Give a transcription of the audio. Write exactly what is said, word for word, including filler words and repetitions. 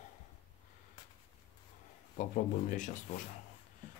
Попробуем ее сейчас тоже.